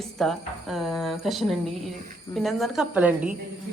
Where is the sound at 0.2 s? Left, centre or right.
Centre.